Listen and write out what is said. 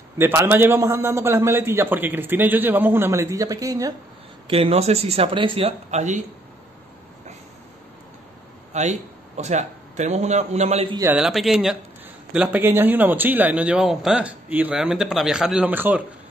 De Palma llevamos andando con las maletillas porque Cristina y yo llevamos una maletilla pequeña que no sé si se aprecia allí. Ahí, o sea, tenemos una maletilla de la pequeña, de las pequeñas y una mochila y no llevamos más. Y realmente para viajar es lo mejor.